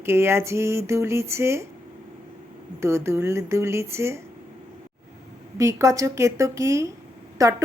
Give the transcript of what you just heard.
কে আজি দুলিছে, দোদুল দুলিছে। বিকচ কেতকী তট।